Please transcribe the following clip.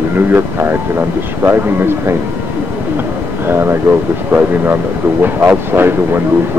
The New York Times, and I'm describing this painting. And I go describing on the outside the windows.